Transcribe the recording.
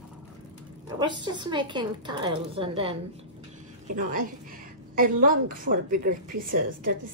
I was just making tiles, and then, you know, I long for bigger pieces. That is